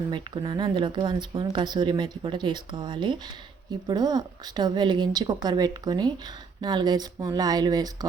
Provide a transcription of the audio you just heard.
పెట్టుకున్నాను. అందులోకి 1 స్పూన్ కసూరి మేతి కూడా తీసుకోవాలి. ఇప్పుడు స్టవ్ వెలిగించి కుక్కర్ పెట్టుకుని 4-5 స్పూన్ల ఆయిల్ వేసుకోవాలి.